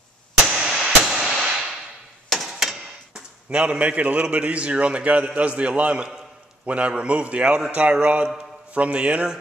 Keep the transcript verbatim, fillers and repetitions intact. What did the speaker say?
Now to make it a little bit easier on the guy that does the alignment, when I remove the outer tie rod from the inner,